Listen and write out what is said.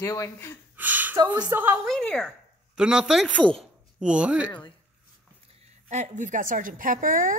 Doing. So it was still Halloween here. They're not thankful. What? Clearly. And we've got Sergeant Pepper.